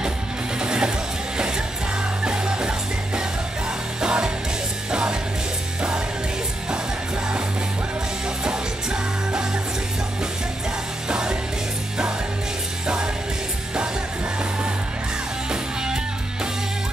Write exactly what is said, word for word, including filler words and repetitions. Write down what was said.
In a broken little town, they were lost and never found. Falling leaves, falling leaves, falling leaves on the ground. Run away before you drown. On the streets, don't beat you down. Falling leaves, falling leaves, falling leaves on the ground.